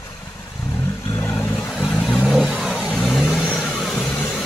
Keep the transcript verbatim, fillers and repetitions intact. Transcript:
(no speech)